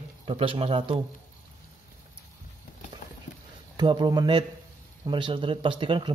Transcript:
12,1. 20 menit. Memeriksa pastikan.